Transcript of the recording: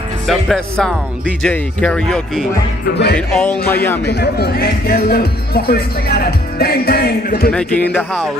The best sound, DJ karaoke in all Miami. Making in the house.